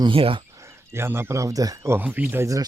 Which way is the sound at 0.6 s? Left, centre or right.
Right.